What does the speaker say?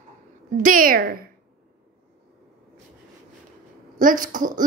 There. Let's